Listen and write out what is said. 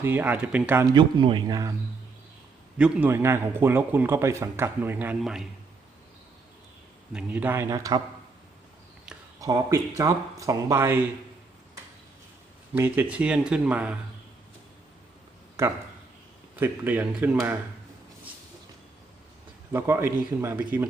นี่อาจจะเป็นการยุบหน่วยงาน ยุบหน่วยงานของคุณแล้วคุณก็ไปสังกัดหน่วยงานใหม่ อย่างนี้ได้นะครับ ขอปิดจ็อบสองใบ Magician ขึ้นมา กับ10เหรียญขึ้นมา แล้วก็ไอ้นี่ขึ้นมาเมื่อกี้มัน